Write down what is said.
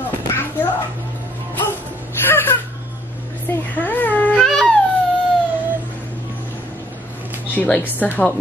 Say hi. She likes to help